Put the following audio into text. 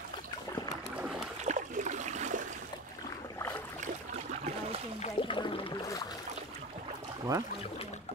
I think I can already give up. What?